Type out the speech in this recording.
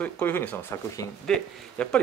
こういうふうにその作品でやっぱり。